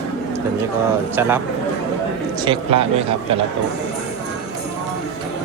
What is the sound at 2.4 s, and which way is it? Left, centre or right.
Speech, centre.